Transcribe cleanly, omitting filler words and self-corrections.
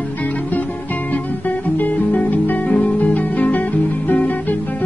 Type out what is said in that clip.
(no speech)